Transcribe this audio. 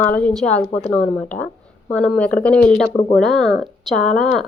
ఆలోచించి ఆగిపోతున్నాం అనమాట. మనం ఎక్కడికైనా వెళ్ళేటప్పుడు కూడా చాలా.